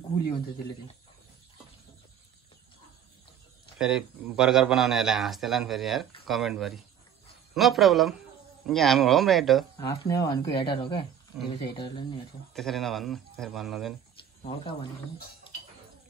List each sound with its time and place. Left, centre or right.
3.7 s speech: centre
9.8 s speech: centre
12.5 s speech: centre
14.6 s speech: centre